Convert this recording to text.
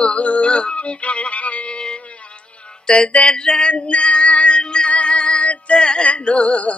ததரனோ.